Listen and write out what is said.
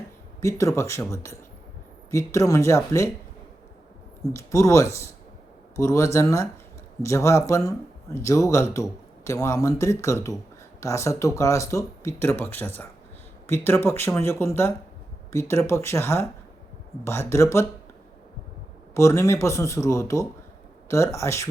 पितृपक्षाबद्दल. पितृ म्हणजे आपले पूर्वज. पूर्वजांना जेव्हा आपण जेवू घालतो, तेव्हा आमंत्रित करतो, तर असा तो काळ असतो पितृपक्षाचा. पितृपक्ष म्हणजे कोणता? पितृपक्ष हा भाद्रपद पौर्णिमेपासून सुरू होतो, तर अश्विन.